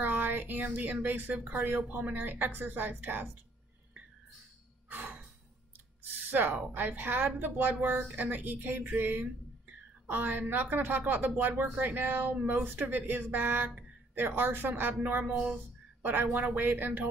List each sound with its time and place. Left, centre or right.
0.0 s speech: right
4.8 s a sound: right
6.3 s speech: right
8.8 s a woman's voice: right